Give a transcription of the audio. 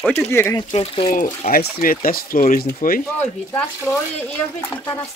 8 dias que a gente plantou as sementes das flores, não foi? Foi, das flores, e eu vi que tá.